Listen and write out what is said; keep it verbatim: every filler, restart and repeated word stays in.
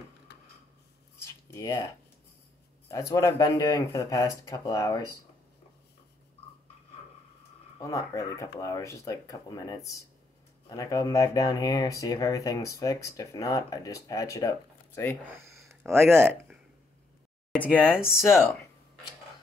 Yeah. That's what I've been doing for the past couple hours. Well, not really a couple hours, just like a couple minutes. Then I come back down here, see if everything's fixed. If not, I just patch it up. See? I like that. Alright, guys, so.